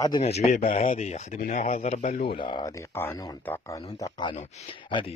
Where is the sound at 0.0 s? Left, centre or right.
Centre.